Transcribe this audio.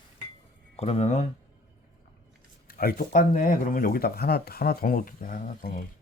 그러면은 아이, 똑같네. 그러면 여기다가 하나 더 넣어도 돼. 하나 더 넣어.